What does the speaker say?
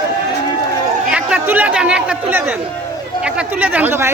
একটা তুলে দেন, একটা তুলে দেন, একটা তুলে দেন তো ভাই।